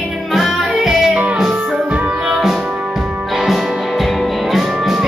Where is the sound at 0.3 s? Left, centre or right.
Centre.